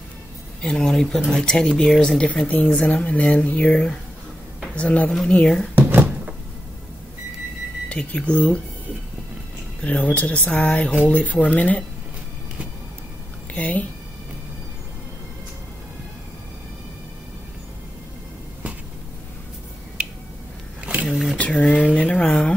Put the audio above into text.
And I'm going to be putting like teddy bears and different things in them. And then here is another one here. Take your glue, put it over to the side, hold it for a minute. Okay. Then we're going to turn it around.